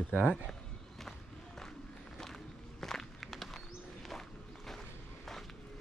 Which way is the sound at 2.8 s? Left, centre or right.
Centre.